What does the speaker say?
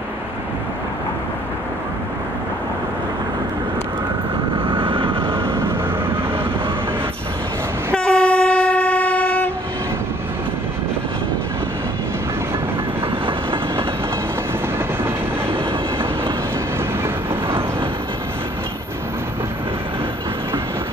(no speech)